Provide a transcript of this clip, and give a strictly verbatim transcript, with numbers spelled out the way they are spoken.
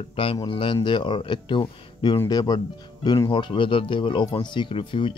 Time on land. They are active during day, but during hot weather they will often seek refuge.